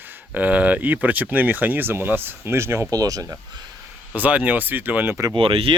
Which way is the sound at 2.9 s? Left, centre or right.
Right.